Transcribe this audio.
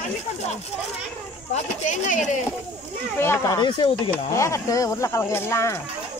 கடைசியாக ஊற்றிக்கலாம். வேகட்டு உருளைக்கிழங்கு எல்லாம்.